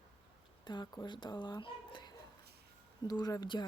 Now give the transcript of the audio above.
Також дала. Дуже вдячна.